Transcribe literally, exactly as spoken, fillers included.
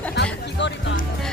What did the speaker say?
나도 귀걸이도 안 해.